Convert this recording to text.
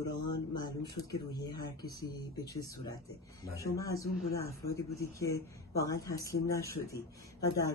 دوران معلوم شد که روحیه هر کسی به چه صورته. بله. شما از اون گونه افرادی بودی که واقعا تسلیم نشدی و در.